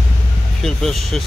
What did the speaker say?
Хель.